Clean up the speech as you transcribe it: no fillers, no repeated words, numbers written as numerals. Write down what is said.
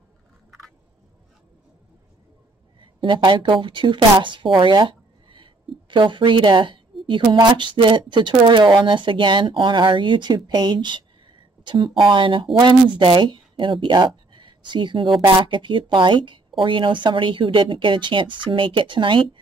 And if I go too fast for you, feel free to, you can watch the tutorial on this again on our YouTube page on Wednesday. It'll be up, so you can go back if you'd like, or you know somebody who didn't get a chance to make it tonight.